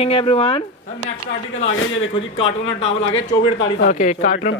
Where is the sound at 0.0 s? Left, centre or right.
Left.